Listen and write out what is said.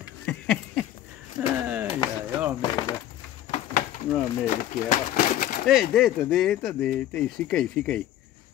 Ai, ai, ó a merda. Ó a merda que é, ó. Ei, deita, deita, deita. Aí, fica aí, fica aí.